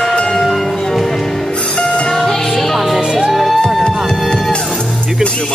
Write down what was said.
Zoom on this is a corner, huh? You can zoom.